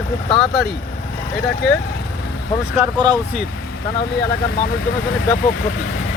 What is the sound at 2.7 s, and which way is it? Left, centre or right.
Speech, centre.